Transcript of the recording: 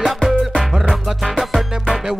A girl, run go tell your friend them about me.